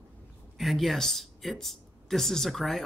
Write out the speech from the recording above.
And yes, this is a cry.